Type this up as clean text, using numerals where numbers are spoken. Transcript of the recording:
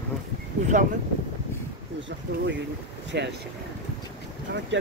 Uzanıb uzaqda o yerin içərisinə.